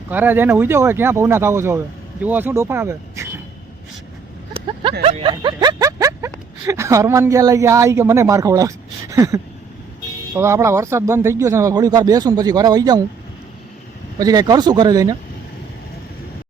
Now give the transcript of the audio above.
ઘરે જઈને હુઈ જાવ હવે, ક્યાં ભવનાથ આવો છો હવે? જોવો શું ડોફા આવે. હરમાન ગયા લઈ ગયા આ કે મને માર ખવડાવશે. તો હવે આપણા વરસાદ બંધ થઈ ગયો છે, હવે થોડીક વાર બેસું ને પછી ઘરે વહી જાઉં, પછી કંઈ કરશું ઘરે જઈને.